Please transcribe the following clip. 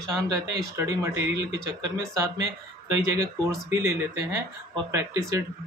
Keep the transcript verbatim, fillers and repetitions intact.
रहते हैं study material के चक्कर में, साथ में कई जगह कोर्स भी ले लेते हैं और प्रैक्टिस सेट।